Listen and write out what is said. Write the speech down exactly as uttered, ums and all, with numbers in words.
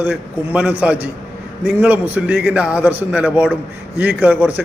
കുമ്മനം സാജി. നിങ്ങൾ മുസ്ലിം ലീഗിന്റെ ആദർശം നിലപാടും ഈ കുറച്ച്.